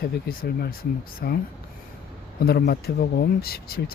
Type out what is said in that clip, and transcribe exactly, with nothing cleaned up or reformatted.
새벽 이슬 말씀 묵상. 오늘은 마태복음 십칠 장.